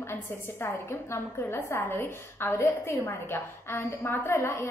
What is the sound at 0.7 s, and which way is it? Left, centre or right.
A woman's voice, left.